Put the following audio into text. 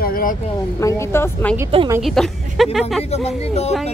Manguitos, manguitos y manguitos. Y manguitos, manguitos.